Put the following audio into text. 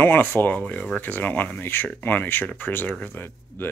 I don't want to fold it all the way over because I don't want to make sure to preserve the